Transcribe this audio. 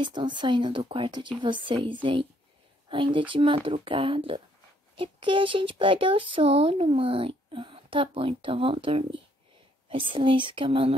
Estão saindo do quarto de vocês, hein? Ainda de madrugada. É porque a gente perdeu o sono, mãe. Ah, tá bom, então vamos dormir. Faz silêncio que a Manu.